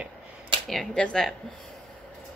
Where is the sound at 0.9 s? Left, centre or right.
Left.